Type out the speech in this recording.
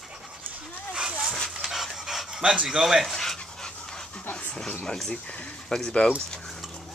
Muggsy, go away. Muggsy. Muggsy Bogues.